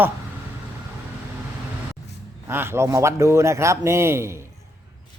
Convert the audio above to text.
ลองมาวัดดูนะครับนี่